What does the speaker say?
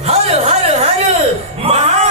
हर हर हर.